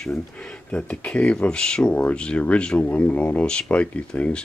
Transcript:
That the Cave of Swords, the original one with all those spiky things,